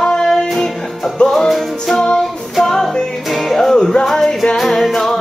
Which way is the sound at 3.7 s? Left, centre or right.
Centre.